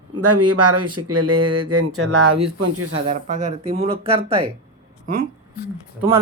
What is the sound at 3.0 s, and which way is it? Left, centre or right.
Speech, right.